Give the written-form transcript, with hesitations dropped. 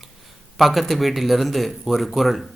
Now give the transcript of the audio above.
பக்கத்து வீட்டிலிருந்து ஒரு குரல்.